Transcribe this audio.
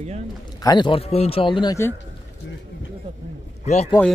Qani tortib qo'yinchi oldin aka. Yo'q.